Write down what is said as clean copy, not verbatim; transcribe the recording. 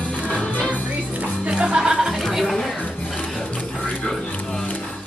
Very good.